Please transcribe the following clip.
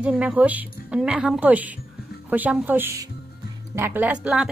जिनमें खुश उनमें हम खुश, खुश हम खुश। नेकलेस।